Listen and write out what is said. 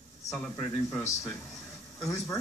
Celebrating birthday. Whose birthday?